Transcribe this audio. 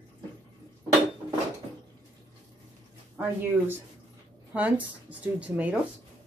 I use Hunt's stewed tomatoes.